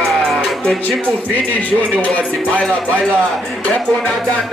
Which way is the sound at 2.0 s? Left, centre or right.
Left.